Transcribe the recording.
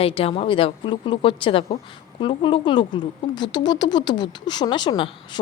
এটা আমার ওই দেখো কুলু কুলু করছে, দেখো কুলু কুলু কুলু কুলু, বুতু বুতু বুতু বুতু, সোনা সোনা।